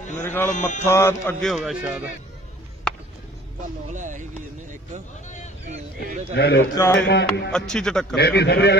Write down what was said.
मेरे ख्याल मत्था अगे हो गया शायद। अच्छी टक्कर।